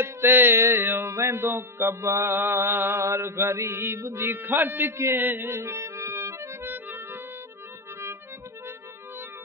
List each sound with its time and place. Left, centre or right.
0.0 s mantra: right
0.6 s a sound: right
0.8 s mantra: right
2.3 s speech: right
3.0 s mantra: right
4.0 s speech: right
5.6 s music: right
6.7 s music: right